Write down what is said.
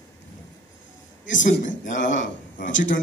इस फिल्म में। हाँ। She turned.